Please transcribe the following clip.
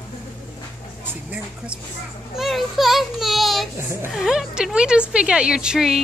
Say Merry Christmas. Merry Christmas. Did we just pick out your tree?